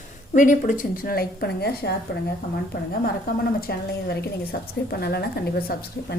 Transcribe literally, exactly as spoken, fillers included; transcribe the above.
Video பிடிச்சிருந்துச்சுன்னா like பண்ணுங்கள், share பண்ணுங்கள், கமெண்ட் பண்ணுங்கள். மறக்காமல் நம்ம சேனலை இது வரைக்கும் நீங்கள் சப்ஸ்கிரைப் பண்ணலைன்னா கண்டிப்பாக சப்ஸ்கிரைப் பண்ணி.